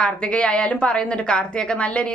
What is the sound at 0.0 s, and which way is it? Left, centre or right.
Speech, left.